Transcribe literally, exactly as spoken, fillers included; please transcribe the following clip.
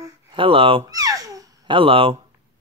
Hello. Hello.